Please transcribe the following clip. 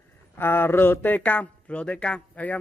RT Cam, RT Cam. Anh em.